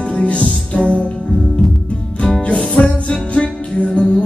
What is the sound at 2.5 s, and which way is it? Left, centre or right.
Music, left.